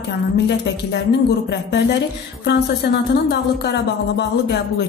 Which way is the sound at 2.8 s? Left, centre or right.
Left.